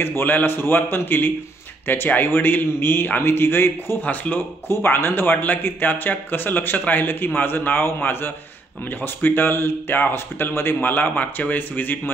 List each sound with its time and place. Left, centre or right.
0.0 s speech: left
4.0 s speech: left
4.6 s speech: left
10.8 s speech: left